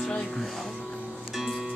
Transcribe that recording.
Really cool.